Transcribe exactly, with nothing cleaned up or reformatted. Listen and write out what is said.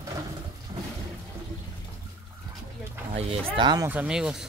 Ahí estamos, amigos.